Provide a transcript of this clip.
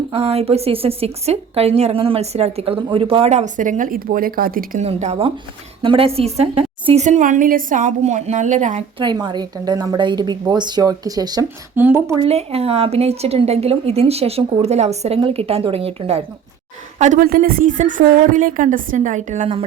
ഇപ്പോൾ സീസൺ 6 കഴിഞ്ഞിറങ്ങുന്ന മത്സരാർത്ഥികൾക്കും ഒരുപാട് അവസരങ്ങൾ ഇതുപോലെ കാത്തിരിക്കുന്നുണ്ടാവാം. നമ്മുടെ സീസൺ 1-ലെ സാബുമോൻ നല്ലൊരു ആക്ടറായി മാറിയിട്ടുണ്ട് നമ്മുടെ ഈ ബിഗ് ബോസ് ഷോയ്ക്ക് ശേഷം. മുമ്പും പുള്ളി അഭിനയിച്ചിട്ടുണ്ടെങ്കിലും ഇതിന് ശേഷം കൂടുതൽ അവസരങ്ങൾ കിട്ടാൻ തുടങ്ങിയിട്ടുണ്ടായിരുന്നു. അതുപോലെ തന്നെ സീസൺ 4-ലെ കണ്ടസ്റ്റന്റ് ആയിട്ടുള്ള നമ്മുടെ